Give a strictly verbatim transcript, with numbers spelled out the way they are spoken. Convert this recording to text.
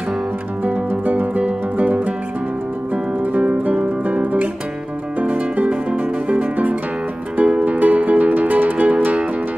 (no speech)